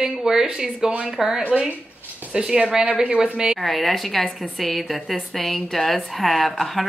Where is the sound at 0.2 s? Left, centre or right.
Centre.